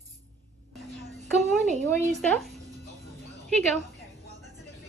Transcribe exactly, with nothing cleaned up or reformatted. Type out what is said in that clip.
Good morning. You want your stuff? Here you go.